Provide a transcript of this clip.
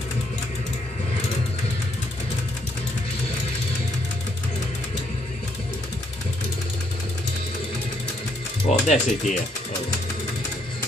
Well, that's idea. Oh.